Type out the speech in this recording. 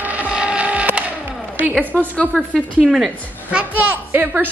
Hey, it's supposed to go for 15 minutes. It for